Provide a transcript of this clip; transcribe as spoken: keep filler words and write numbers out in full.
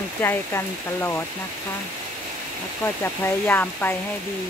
ใจกันตลอดนะคะ แล้วก็จะพยายามไปให้ดี